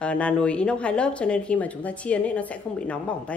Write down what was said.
Là nồi inox hai lớp cho nên khi mà chúng ta chiên ấy nó sẽ không bị nóng bỏng tay.